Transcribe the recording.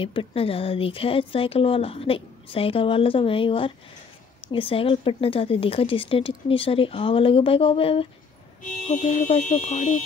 पिटना ज़्यादा दिखा है साइकिल वाला, नहीं साइकिल वाला तो मैं ही यार, ये साइकिल पिटना चाहते दिखा जिसने इतनी सारी आग लगी बाइक। अबे अबे अबे यार गाइस मैं गाड़ी।